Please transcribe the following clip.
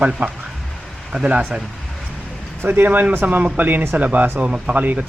Palpak. Kadalasan. So hindi naman masama magpalinis sa labas o magpakalikot.